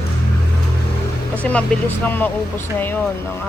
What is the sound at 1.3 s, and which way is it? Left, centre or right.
Speech, centre.